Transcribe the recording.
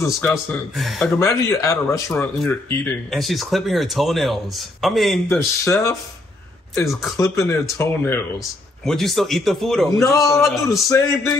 Disgusting. Like, imagine you're at a restaurant and you're eating. And she's clipping her toenails. I mean, the chef is clipping their toenails. Would you still eat the food or would you still I do the same thing.